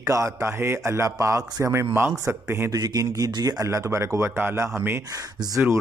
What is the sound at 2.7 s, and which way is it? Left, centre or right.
Speech, right.